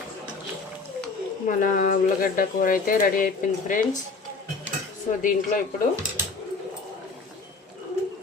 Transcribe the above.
మన ఉల్లగడ్డ కూర అయితే రెడీ అయిపోయింది ఫ్రెండ్స్. సో దీంట్లో ఇప్పుడు